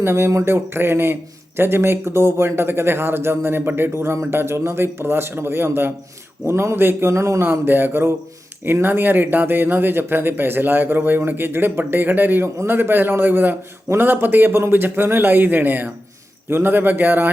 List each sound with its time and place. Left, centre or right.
0.0 s speech: right
7.4 s speech: right